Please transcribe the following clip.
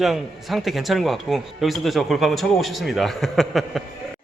상태 괜찮은 것 같고 여기서도 저 골프 한번 쳐보고 싶습니다.